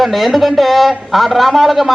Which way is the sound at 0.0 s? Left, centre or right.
Centre.